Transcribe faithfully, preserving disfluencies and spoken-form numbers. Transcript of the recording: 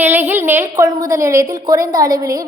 நிலையில் நெல் கொள்முதல் நிலையத்தில் குறைந்த அளவிலேயே.